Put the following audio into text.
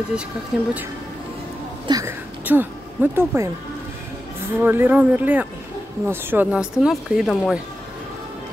Здесь как-нибудь. Так, что, мы топаем. В Леруа Мерлен у нас еще одна остановка и домой.